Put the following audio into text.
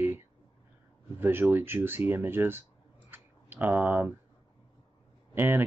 Visually juicy images. And